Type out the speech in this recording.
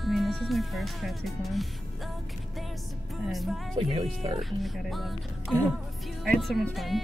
I mean, this is my first Katsucon. And it's like Melee start. Oh my god, I loved it. Yeah. I had so much fun.